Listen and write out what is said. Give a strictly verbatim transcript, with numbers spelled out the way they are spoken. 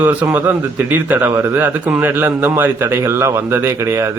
வருஷமா தான் இந்த திடீர் தடை வருது. அதுக்கு முன்னாடிலாம் இந்த மாதிரி தடைகள்லாம் வந்ததே கிடையாது.